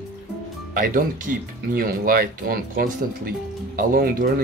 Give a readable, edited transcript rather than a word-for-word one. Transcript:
I don't keep neon light on constantly, alone.